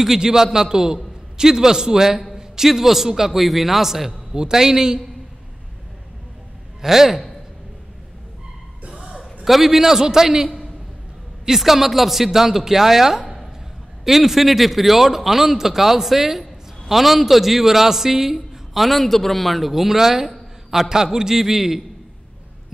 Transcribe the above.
क्योंकि जीवात्मा तो चित वस्तु है, चित वस्तु का कोई विनाश है होता ही नहीं है, कभी विनाश होता ही नहीं। इसका मतलब सिद्धांत तो क्या आया? इन्फिनिटी पीरियड, अनंत काल से अनंत जीव राशि अनंत ब्रह्मांड घूम रहा है, और ठाकुर जी भी।